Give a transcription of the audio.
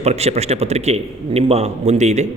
ಪರೀಕ್ಷೆ ಪ್ರಶ್ನೆ ಪತ್ರಿಕೆ ನಿಮ್ಮ ಮುಂದೆ ಇದೆ.